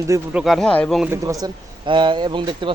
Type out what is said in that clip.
দুই প্রকার, হ্যাঁ, এবং দেখতে পাচ্ছেন।